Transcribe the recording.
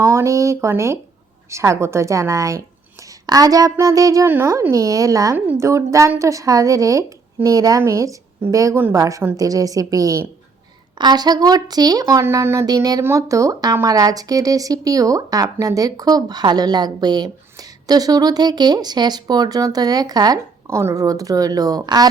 অনেক অনেক স্বাগত জানাই। আজ আপনাদের জন্য নিয়ে এলাম দুর্দান্ত স্বাদের এক নিরামিষ বেগুন বাসন্তী রেসিপি। আশা করছি অন্যান্য দিনের মতো আমার আজকের রেসিপিও আপনাদের খুব ভালো লাগবে। তো শুরু থেকে শেষ পর্যন্ত দেখার অনুরোধ রইল। আর